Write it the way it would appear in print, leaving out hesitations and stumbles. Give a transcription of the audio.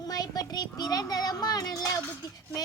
உம்மை பற்றி பிறந்ததம்மா நல்ல புத்தி.